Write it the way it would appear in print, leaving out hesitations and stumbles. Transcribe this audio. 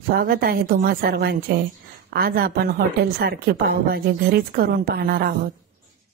स्वागत आहे तुम्हा सर्वांचे. आज आपण हॉटेलसारखी पावभाजी घरीच करून पाहणार आहोत.